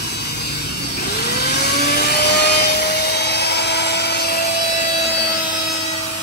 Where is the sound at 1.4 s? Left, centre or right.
Left.